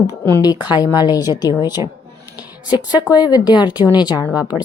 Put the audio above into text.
ઊંડી ખાઈમાં લઈ જતી હોય છે. શિક્ષકોએ વિદ્યાર્થીઓને જાણવા પડશે.